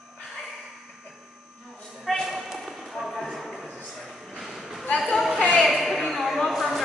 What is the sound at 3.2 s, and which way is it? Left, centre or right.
Clip-clop, centre.